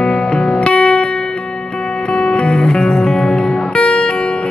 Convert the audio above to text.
(no speech)